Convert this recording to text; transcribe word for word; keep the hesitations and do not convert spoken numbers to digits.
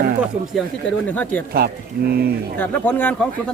ก็สุ่มเสี่ยงที่จะโดน หนึ่งห้าเจ็ด ครับ อืม ครับและผลงานของศูนย์